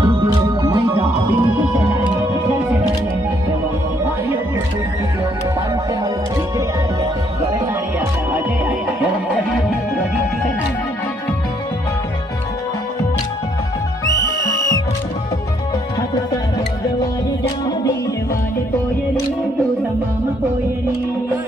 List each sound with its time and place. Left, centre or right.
0.0 s music: centre
8.3 s music: centre